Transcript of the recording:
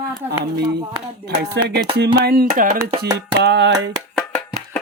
আমি ফাইসা গেছি মাইনকার চিপায়।